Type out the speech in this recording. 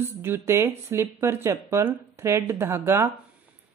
जूते, स्लीपर चप्पल, थ्रेड धागा।